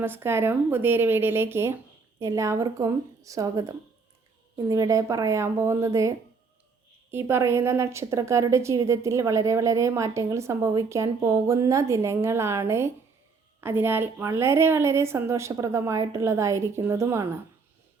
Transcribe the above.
നമസ്കാരം. പുതിയൊരു വീഡിയോയിലേക്ക് എല്ലാവർക്കും സ്വാഗതം. ഇന്നിവിടെ പറയാൻ പോകുന്നത് ഈ പറയുന്ന നക്ഷത്രക്കാരുടെ ജീവിതത്തിൽ വളരെ വളരെ മാറ്റങ്ങൾ സംഭവിക്കാൻ പോകുന്ന ദിനങ്ങളാണ്. അതിനാൽ വളരെ വളരെ സന്തോഷപ്രദമായിട്ടുള്ളതായിരിക്കുന്നതുമാണ്.